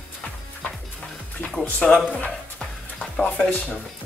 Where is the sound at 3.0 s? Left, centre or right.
Left.